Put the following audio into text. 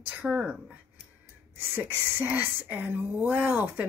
Term success and wealth. And